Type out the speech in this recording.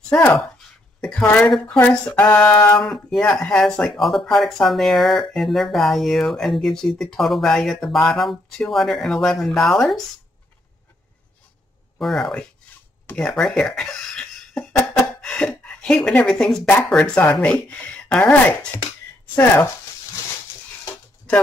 So the card, of course, yeah, it has like all the products on there and their value, and gives you the total value at the bottom, $211. Where are we? Yeah, right here. Hate when everything's backwards on me. All right. So